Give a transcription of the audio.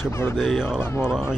پردے یا ارحم الراحمین۔